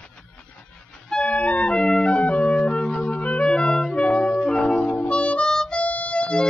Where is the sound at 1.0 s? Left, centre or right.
Centre.